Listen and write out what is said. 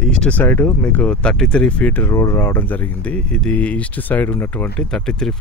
East side మీకు 33 feet road రావడం జరిగింది. ఇది ఈస్ట్ సైడ్ ఉన్నటువంటి 33.